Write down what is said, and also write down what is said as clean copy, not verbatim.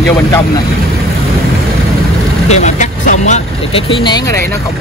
Vô bên trong nè, khi mà cắt xong á thì cái khí nén ở đây nó không.